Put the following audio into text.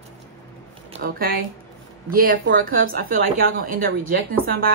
Okay? Yeah, Four of Cups, I feel like y'all gonna end up rejecting somebody.